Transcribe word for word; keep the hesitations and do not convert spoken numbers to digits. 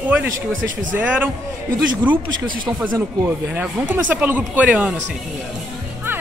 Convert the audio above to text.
Escolhas que vocês fizeram e dos grupos que vocês estão fazendo cover, né? Vamos começar pelo grupo coreano, assim, primeiro. Ah,